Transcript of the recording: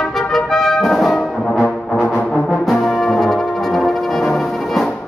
(no speech)